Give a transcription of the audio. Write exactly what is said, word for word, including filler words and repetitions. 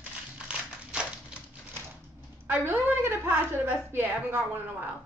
I really wanna get a patch out of S P A. I haven't got one in a while.